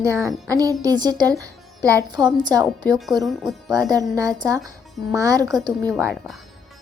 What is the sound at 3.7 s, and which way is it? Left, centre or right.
A woman's voice, centre.